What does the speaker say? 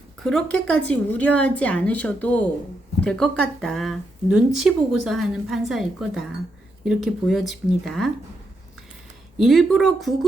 그렇게까지 우려하지 않으셔도 될 것 같다. 눈치 보고서 하는 판사일 거다. 이렇게 보여집니다. 일부러 구급